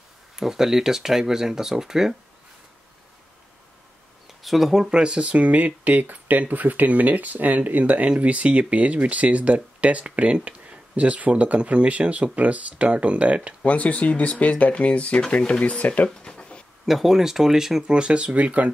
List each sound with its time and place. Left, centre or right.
0.4 s speech: centre
4.3 s speech: centre
4.9 s speech: centre
13.6 s speech: left
16.2 s a sound: centre
16.8 s speech: centre; by 18.7 s right